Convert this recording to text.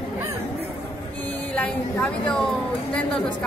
Y ha habido intentos de